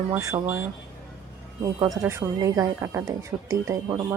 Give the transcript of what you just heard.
মা সবার। এই কথাটা শুনলেই গায়ে কাটা দেয়, সত্যিই তাই। বড় মা।